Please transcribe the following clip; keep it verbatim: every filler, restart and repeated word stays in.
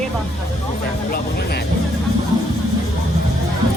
รอผมข้างหน้า